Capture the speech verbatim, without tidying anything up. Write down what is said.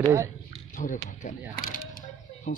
Đây. Thôi được rồi, kệ. Không.